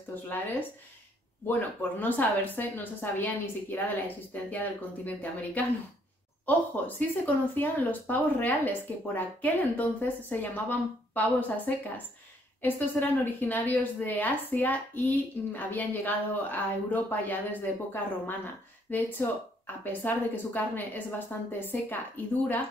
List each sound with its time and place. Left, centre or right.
0.1 s speech: left